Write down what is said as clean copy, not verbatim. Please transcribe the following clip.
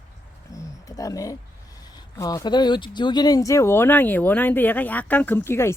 그 다음에 여기는 이제 원앙이에요. 원앙인데 얘가 약간 금기가